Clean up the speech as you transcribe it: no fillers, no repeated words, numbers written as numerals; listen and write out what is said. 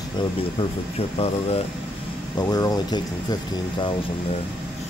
That would be a perfect chip out of that. But we're only taking 15,000 there.